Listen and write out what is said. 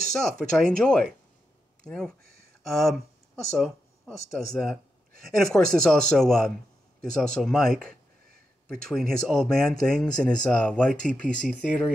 Stuff, which I enjoy. You know, also, what else does that? And of course, there's also Mike, between his old man things and his YTPC theater.